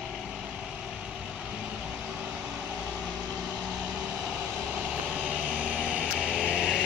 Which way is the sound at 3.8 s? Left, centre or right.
Centre.